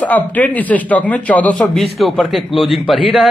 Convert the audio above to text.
Uptrend इस stock में 1420 के ऊपर के क्लोजिंग पर ही रहा।